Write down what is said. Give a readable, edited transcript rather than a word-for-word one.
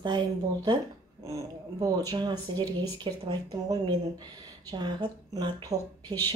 Дайын болды. Бұл жаңа сіздерге ескертіп айттым ғой, менің жаңағы мына тоқ пешім.